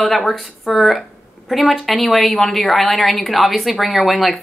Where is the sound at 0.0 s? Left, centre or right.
Centre.